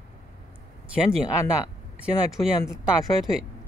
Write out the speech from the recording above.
前景暗淡，现在出现大衰退。